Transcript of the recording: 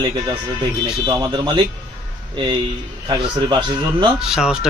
মালিকের কাছে দেখি না, কিন্তু আমাদের মালিক এই খাগড়াছড়িবাসীর জন্য সাহসটা।